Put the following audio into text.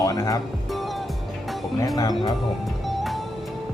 นะครับ ผมแนะนำครับผม